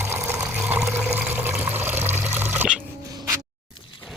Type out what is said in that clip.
(no speech)